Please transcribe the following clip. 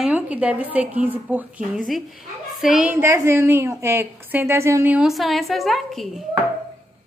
Que deve ser 15 por 15, sem desenho nenhum, são essas aqui.